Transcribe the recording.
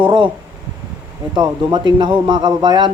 Ito, dumating na ho mga kababayan.